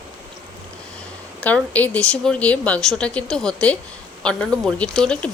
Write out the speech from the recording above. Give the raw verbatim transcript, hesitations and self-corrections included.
কারণ এই দেশি মুরগির মাংসটা কিন্তু হতে অন্যান্য মুরগির তুলনায় একটু।